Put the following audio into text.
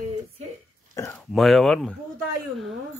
Maya var mı? Buğday unu.